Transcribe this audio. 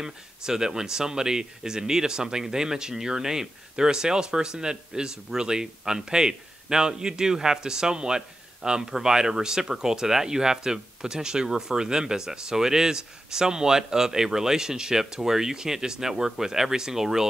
So that when somebody is in need of something, they mention your name. They're a salesperson that is really unpaid. Now, you do have to somewhat provide a reciprocal to that. You have to potentially refer them business. So it is somewhat of a relationship to where you can't just network with every single real